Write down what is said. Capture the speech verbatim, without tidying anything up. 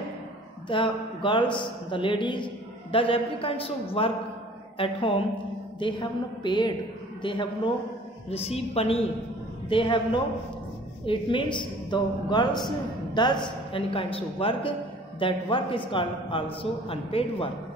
The girls, the ladies does every kinds of work at home. They have no paid, they have no receive money, they have no, it means the girls does any kinds of work, that work is called also unpaid work.